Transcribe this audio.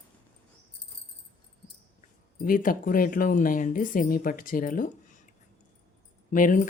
ఇవి తక్కువ రేట్లో ఉన్నాయండి సెమీ పట్టు చీరలు. మెరూన్.